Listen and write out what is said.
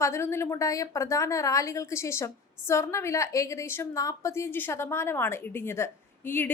11-ലുമുണ്ടായ പ്രധാന റാലികൾക്ക് ശേഷം സ്വർണ്ണവില ഏകദേശം 45% ഇടിഞ്ഞത്. ഈ